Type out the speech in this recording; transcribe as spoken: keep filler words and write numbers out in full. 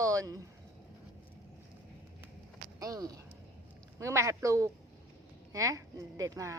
น นี่ มือใหม่หัดปลูก นะเด็ดมา